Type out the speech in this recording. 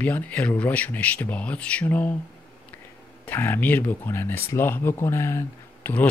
بیان error اشون، اشتباهاتشون رو تعمیر بکنن، اصلاح بکنن، درست.